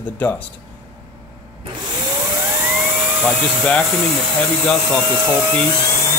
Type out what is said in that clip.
The dust. By just vacuuming the heavy dust off this whole piece,